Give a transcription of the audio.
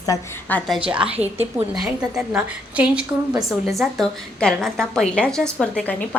आता जे आहे ते पुन्हा एकदा त्यांना चेंज करून बसवलं जातं, कारण आता पहिल्या ज्या स्पर्धकांनी.